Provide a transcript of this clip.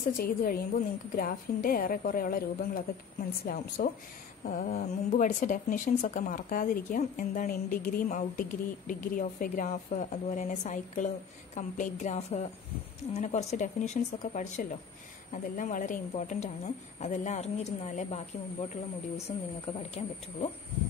ചെയ്ത് കഴിയുമ്പോൾ നിങ്ങൾക്ക് ഗ്രാഫിന്റെ ഏറെക്കുറെയുള്ള രൂപങ്ങളൊക്കെ മനസ്സിലാവും. സോ മുമ്പ് പഠിച്ച ഡെഫിനിഷൻസ് ഒക്കെ മറക്കാതിരിക്കുക. എന്താണ് ഇൻ ഡിഗ്രിയും out degree, degree of a graph, അതുപോലെ തന്നെ cycle, complete graph, അങ്ങനെ കുറച്ച് ഡെഫിനിഷൻസ് ഒക്കെ പഠിച്ചല്ലോ. അതെല്ലാം വളരെ ഇമ്പോർട്ടന്റ് ആണ്. അതെല്ലാം അറിഞ്ഞിരുന്നാലേ ബാക്കി മുമ്പോട്ടുള്ള മൊഡ്യൂൾസും നിങ്ങൾക്ക് പഠിക്കാൻ പറ്റുള്ളൂ.